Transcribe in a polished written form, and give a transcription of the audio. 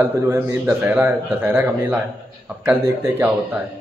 कल तो जो है मेन दशहरा है, दशहरा का मेला है। अब कल देखते हैं क्या होता है।